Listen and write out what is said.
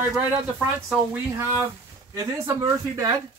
Right at the front, so we have, it is a Murphy bed.